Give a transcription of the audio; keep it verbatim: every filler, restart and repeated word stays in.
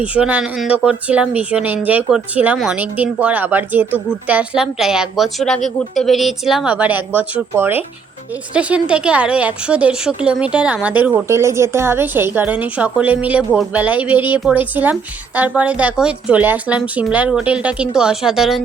ভীষণ আনন্দ করছিলাম, ভীষণ এনজয় করছিলাম। অনেক দিন পর আবার যেহেতু ঘুরতে আসলাম, প্রায় এক বছর আগে ঘুরতে বেরিয়েছিলাম, আবার এক বছর পরে। স্টেশন থেকে আরও একশো দেড়শো কিলোমিটার আমাদের হোটেলে যেতে হবে, সেই কারণে সকলে মিলে ভোরবেলায় বেরিয়ে পড়েছিলাম। তারপরে দেখো চলে আসলাম সিমলার হোটেলটা কিন্তু অসাধারণ।